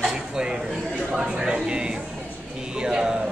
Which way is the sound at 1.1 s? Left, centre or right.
Centre.